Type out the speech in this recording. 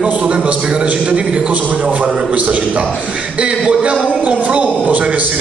Nostro tempo a spiegare ai cittadini che cosa vogliamo fare per questa città e vogliamo un confronto serio e.